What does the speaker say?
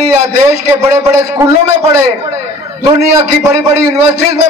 या देश के बड़े बड़े स्कूलों में पढ़े, दुनिया की बड़ी बड़ी यूनिवर्सिटीज में।